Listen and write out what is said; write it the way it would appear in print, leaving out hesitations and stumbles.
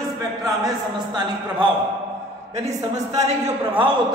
Spectra में समस्थानिक प्रभाव, यानी समस्थानिक जो प्रभाव होता।